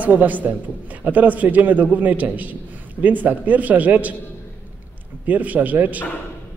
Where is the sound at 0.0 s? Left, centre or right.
Right.